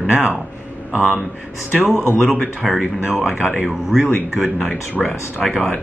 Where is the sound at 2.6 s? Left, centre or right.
Centre.